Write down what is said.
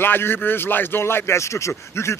A lot of you Hebrew Israelites don't like that scripture. You keep